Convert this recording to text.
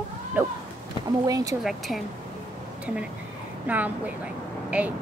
Nope. I'm gonna wait until it's like 10 minutes. No, I'm wait like 8.